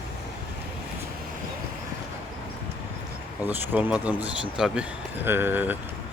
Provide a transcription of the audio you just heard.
Alışık olmadığımız için tabi.